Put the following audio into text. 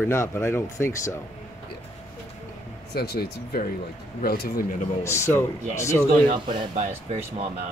Or not, but I don't think so. Yeah. Essentially, it's very, like, relatively minimal. Like, Yeah, it is going up, but by a very small amount.